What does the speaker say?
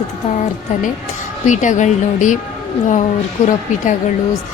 ಸುತ್ತಾ ಇರ್ತಾನೆ. ಪೀಠಗಳು ನೋಡಿ, ಅವ್ರು ಕೂರೋ ಪೀಠಗಳು.